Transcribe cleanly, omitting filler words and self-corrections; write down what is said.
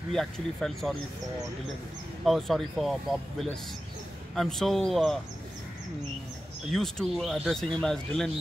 We actually felt sorry for Dylan. Oh, sorry for Bob Willis. I'm so used to addressing him as Dylan.